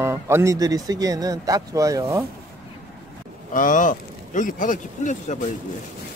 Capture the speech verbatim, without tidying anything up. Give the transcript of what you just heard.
언니들이 쓰기에는 딱 좋아요. 아, 여기 바다 깊은 데서 잡아야지.